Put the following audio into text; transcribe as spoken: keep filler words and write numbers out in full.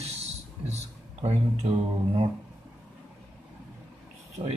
Is going to north. So.